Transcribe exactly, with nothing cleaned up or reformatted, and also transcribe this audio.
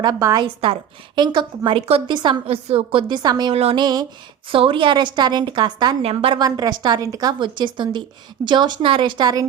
బాగా ఇస్తారు. ఇంకా మరికొద్ది సమ కొద్ది సమయంలోనే శౌర్య రెస్టారెంట్ కాస్త నెంబర్ వన్ రెస్టారెంట్గా వచ్చేస్తుంది. జ్యోత్స్న రెస్టారెంట్.